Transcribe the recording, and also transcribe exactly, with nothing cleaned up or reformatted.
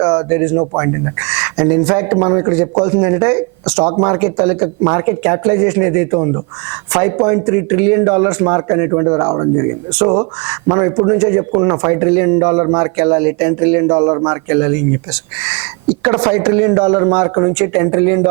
there is no point in that and in fact మనం ఇక్కడ చెప్పుకోవాల్సింది ఏంటంటే స్టాక్ మార్కెట్ తాలూకా మార్కెట్ క్యాపిటలైజేషన్ ఏదైతే ఉందో five point three trillion dollars mark అనేటువంటిది రావడం జరిగింది సో మనం ఎప్పటి నుంచో చెప్పుకుంటున్నాం five trillion dollar mark వెళ్ళాలి ten trillion dollar mark వెళ్ళాలి అని చెప్పేసి ఇక్కడ five trillion dollar mark నుంచి టెన్ ట్రిలియన్.